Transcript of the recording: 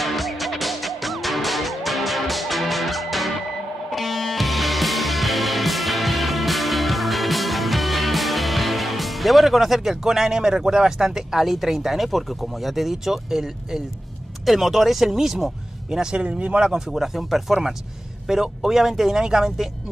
Debo reconocer que el Kona N me recuerda bastante al i30N porque, como ya te he dicho, el motor es el mismo, viene a ser el mismo la configuración performance, pero obviamente dinámicamente